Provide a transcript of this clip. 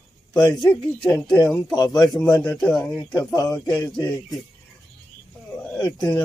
पैसे की चलते हम पापा से मदद मांगे तो पापा कहते हैं कि उतना।